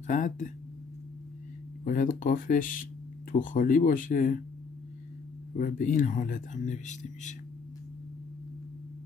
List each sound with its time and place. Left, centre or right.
0.0 s speech: left
1.9 s speech: left
5.6 s speech: left